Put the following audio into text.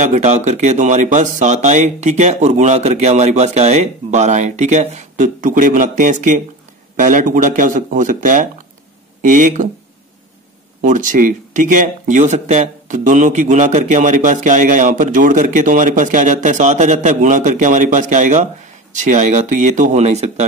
घटा करके तो हमारे पास 7 आए, ठीक है, और गुणा करके हमारे पास क्या आए, 12 आए, ठीक है। तो टुकड़े बनाते हैं इसके। पहला टुकड़ा क्या हो सकता है, 1 और 6, ठीक है, ये हो सकता है। तो दोनों की गुणा करके हमारे पास क्या आएगा, यहाँ पर जोड़ करके तो हमारे पास क्या आ जाता है, 7 आ जाता है, गुणा करके हमारे पास क्या आएगा, 6 आएगा। तो ये तो हो नहीं सकता।